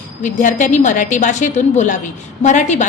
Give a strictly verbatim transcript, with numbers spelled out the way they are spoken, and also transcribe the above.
विद्यार्थ्यांनी मराठी भाषेतून बोलावे. मराठी.